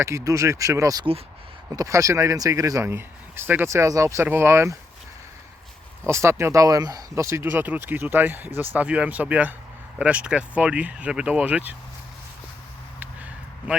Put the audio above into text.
Takich dużych przymrozków, no to pcha się najwięcej gryzoni. Z tego, co ja zaobserwowałem, ostatnio dałem dosyć dużo trutki tutaj i zostawiłem sobie resztkę w folii, żeby dołożyć. No.